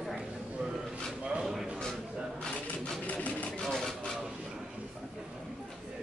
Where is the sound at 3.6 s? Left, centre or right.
Centre.